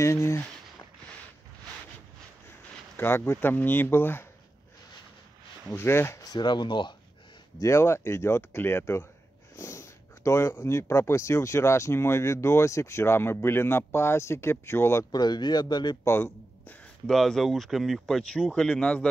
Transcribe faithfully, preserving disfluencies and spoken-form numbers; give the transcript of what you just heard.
Менее, как бы там ни было, уже все равно дело идет к лету. Кто не пропустил вчерашний мой видосик, вчера мы были на пасеке, пчелок проведали, по... да, за ушком их почухали, нас.